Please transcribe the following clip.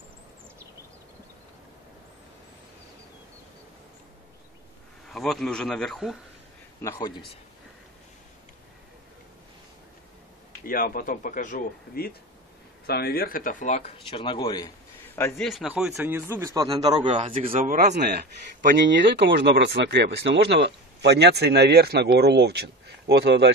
Вот мы уже наверху находимся. Я вам потом покажу вид. Самый верх — это флаг Черногории. А здесь находится внизу бесплатная дорога зигзагообразная. По ней не только можно добраться на крепость, но можно подняться и наверх на гору Ловчен. Вот она дальше.